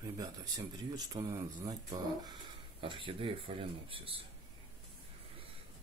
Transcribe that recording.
Ребята, всем привет! Что надо знать по орхидее фаленопсис?